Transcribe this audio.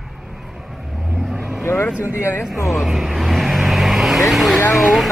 Quiero ver si un día de estos vengo y hago.